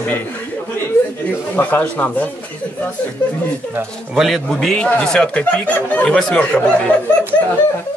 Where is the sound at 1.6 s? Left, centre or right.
Left.